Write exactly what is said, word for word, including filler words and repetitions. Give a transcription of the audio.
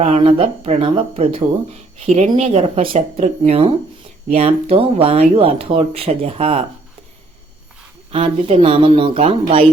പ്രാണദ പ്രണവ പൃഥു ഹിരണ്യഗർഭശത്രുഘ്നോ വ്യാപ്തോ വായു അധോക്ഷജ. ആദ്യത്തെ നാമം നോക്കാം. വൈ.